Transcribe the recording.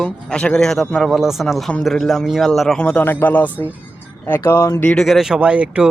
আশা করি হয়তো আপনারা ভালো আছেন। আলহামদুলিল্লাহ, আমিও আল্লাহর রহমতে অনেক ভালো আছি। এখন ডিউটি করে সবাই একটু।